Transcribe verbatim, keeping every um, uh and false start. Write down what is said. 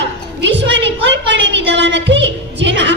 વિશ્વની કોઈ પણ એવી દવા નથી જેનો.